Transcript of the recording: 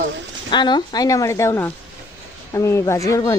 আনো, আইনা আমারে দাও না, আমি বাজি করবো।